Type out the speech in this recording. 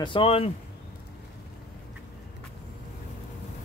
This on.